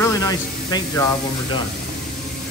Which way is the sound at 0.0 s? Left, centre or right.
Centre.